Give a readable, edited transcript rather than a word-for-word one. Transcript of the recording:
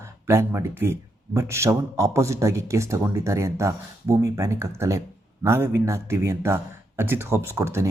Plan ಮಾಡಿದ್ವಿ, but Shravan opposite ಆಗಿ case ತಗೊಂಡಿದ್ದಾರೆ ಅಂತ ಭೂಮಿ ಪ್ಯಾನಿಕ್ ಆಗ್ತಾಳೆ. ನಾವೇ ವಿನ್ ಆಗ್ತೀವಿ ಅಂತ ಅಜಿತ್ ಹೋಪ್ಸ್ ಕೊಡ್ತಾನೆ.